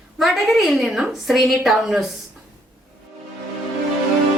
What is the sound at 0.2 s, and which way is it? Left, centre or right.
A woman's voice, centre.